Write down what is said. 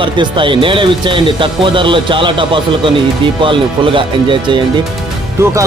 వర్తిస్తాయి. నేడే విచ్చేయండి. తక్కువ ధరలో చాలా టపాసులు కొని ఈ దీపాలను ఫుల్గా ఎంజాయ్ చేయండి. టూ.